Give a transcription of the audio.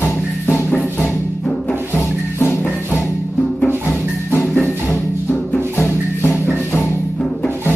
(no speech)